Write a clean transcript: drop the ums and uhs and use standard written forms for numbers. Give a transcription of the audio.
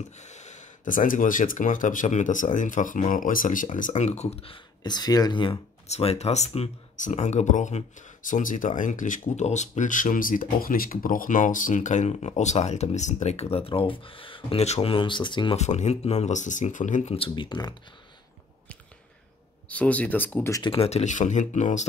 Das Einzige, was ich jetzt gemacht habe, ich habe mir das einfach mal äußerlich alles angeguckt. Es fehlen hier zwei Tasten, sind angebrochen. Sonst sieht er eigentlich gut aus. Bildschirm sieht auch nicht gebrochen aus, sind kein, außer halt ein bisschen Dreck da drauf. Und jetzt schauen wir uns das Ding mal von hinten an, was das Ding von hinten zu bieten hat. So sieht das gute Stück natürlich von hinten aus.